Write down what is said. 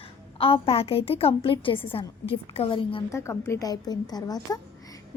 ఆ ప్యాక్ అయితే కంప్లీట్ చేసేసాను. గిఫ్ట్ కవరింగ్ అంతా కంప్లీట్ అయిపోయిన తర్వాత.